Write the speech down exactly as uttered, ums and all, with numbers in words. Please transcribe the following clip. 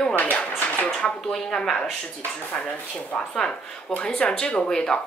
用了两支，就差不多应该买了十几支，反正挺划算的。我很喜欢这个味道。